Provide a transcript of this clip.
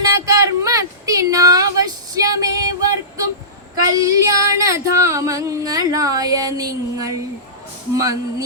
കർമ്മത്തിനാവശ്യമേവർക്കും കല്യാണധാമങ്ങളായ നിങ്ങൾ.